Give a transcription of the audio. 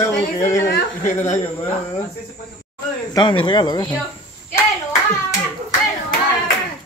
Porque ya viene el año nuevo, ¿verdad? Toma mi regalo, ¿ves? Que lo abra, que lo abra.